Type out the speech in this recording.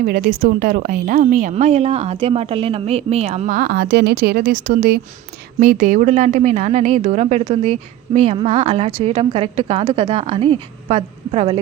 విడదీస్తూ ఉంటారు. అయినా మీ అమ్మ ఎలా ఆద్య మాటల్ని నమ్మి మీ అమ్మ ఆద్యని చేరదీస్తుంది, మీ దేవుడు లాంటి మీ నాన్నని దూరం పెడుతుంది, మీ అమ్మ అలా చేయటం కరెక్ట్ కాదు కదా అని ప్రవళిక.